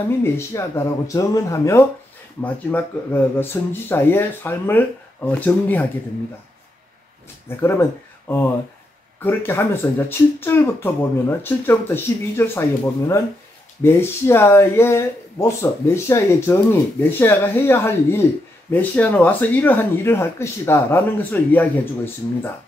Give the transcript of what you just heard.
메시아다라고 증언하며 마지막 그 선지자의 삶을 정리하게 됩니다. 네, 그러면 그렇게 하면서 이제 7절부터 보면은 7절부터 12절 사이에 보면은 메시아의 모습, 메시아의 정의, 메시아가 해야 할 일, 메시아는 와서 이러한 일을 할 것이다 라는 것을 이야기해주고 있습니다.